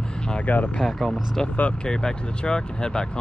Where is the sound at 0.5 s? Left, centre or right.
Left.